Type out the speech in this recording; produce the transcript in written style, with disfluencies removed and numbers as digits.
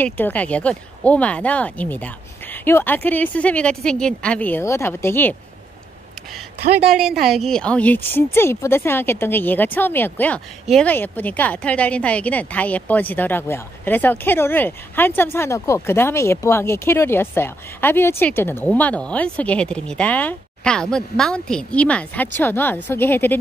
7두 가격은 5만원입니다. 요 아크릴 수세미같이 생긴 아비유 다부떼기 털 달린 다육이, 얘 진짜 이쁘다 생각했던 게 얘가 처음이었고요. 얘가 예쁘니까 털 달린 다육이는 다 예뻐지더라고요. 그래서 캐롤을 한참 사놓고 그 다음에 예뻐한 게 캐롤이었어요. 아비오 7두는 5만원 소개해드립니다. 다음은 마운틴 24,000원 소개해드립니다.